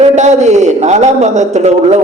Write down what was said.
புரட்டாதி 4ஆம் பாதத்தில் உள்ள.